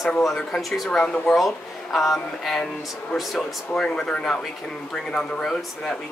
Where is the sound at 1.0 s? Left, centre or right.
Centre.